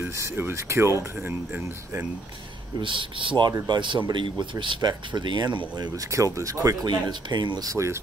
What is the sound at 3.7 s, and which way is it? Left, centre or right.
Speech, right.